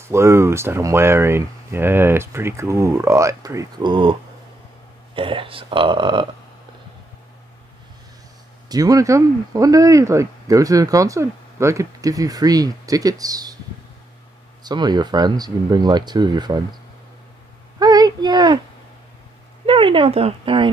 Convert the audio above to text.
Clothes that I'm wearing. Yeah, it's pretty cool, right? Pretty cool. Yes, do you want to come one day? Like, go to a concert? I could give you free tickets. Some of your friends. You can bring, like, two of your friends. Alright, yeah. Not right now, though. Not right.